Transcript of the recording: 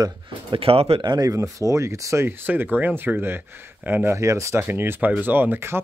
The carpet and even the floor, you could see the ground through there. And he had a stack of newspapers. Oh, and the cup.